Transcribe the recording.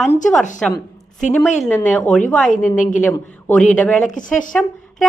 5 വർഷം സിനിമയിൽ നിന്ന് ഒഴിവായി നിന്നെങ്കിലും ഒരിടവേളയ്ക്ക് ശേഷം.